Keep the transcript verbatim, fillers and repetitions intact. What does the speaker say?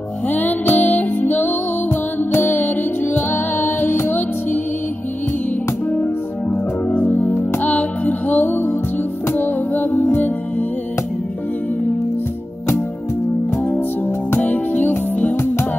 And there's no one there to dry your tears, I could hold you for a million years to make you feel my.